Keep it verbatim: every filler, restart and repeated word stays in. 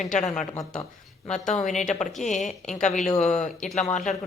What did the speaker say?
వింటాడనమాట మొత్తం. మొత్తం వినేటప్పటికి ఇంకా వీళ్ళు ఇట్లా మాట్లాడుకుంటూ.